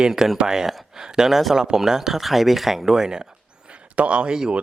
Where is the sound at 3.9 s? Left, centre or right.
Right.